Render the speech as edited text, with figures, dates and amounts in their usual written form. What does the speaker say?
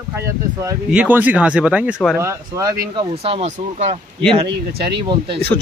खा जाते हैं सोयाबीन। ये कौन सी घास है बताएंगे इसके बारे में? सोयाबीन का भूसा, मसूर का, ये हरी चरी बोलते हैं इसको।